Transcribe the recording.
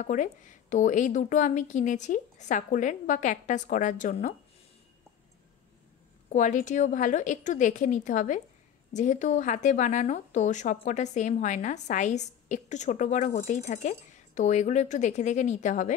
করে। তো এই দুটো আমি কিনেছি সাকুলেন্ট বা ক্যাকটাস করার জন্য। কোয়ালিটিও ভালো, একটু দেখে নিতে হবে, যেহেতু হাতে বানানো তো সবকটা সেম হয় না, সাইজ একটু ছোট বড় হতেই থাকে, তো এগুলো একটু দেখে দেখে নিতে হবে।